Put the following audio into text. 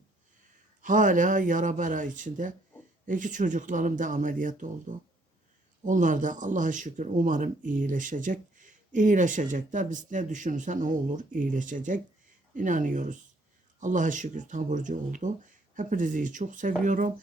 Hala yara bera içinde. İki çocuklarım da ameliyat oldu. Onlar da Allah'a şükür umarım iyileşecek. İyileşecekler. Biz ne düşünürsen o olur, iyileşecek. İnanıyoruz. Allah'a şükür taburcu oldu. Hepinizi çok seviyorum.